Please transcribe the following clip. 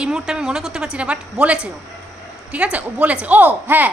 এই মুহূর্তে আমি মনে করতে পারছি না, বাট বলেছে ও, ঠিক আছে, ও বলেছে, ও হ্যাঁ।